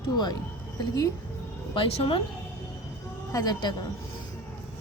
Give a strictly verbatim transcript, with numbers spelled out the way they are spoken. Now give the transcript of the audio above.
Two Y. তাহলে কি Y সমান হাজার টাকা।